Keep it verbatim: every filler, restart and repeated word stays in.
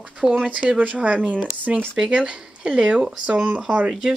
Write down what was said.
Och på mitt skrivbord så har jag min sminkspegel Hello som har ljus.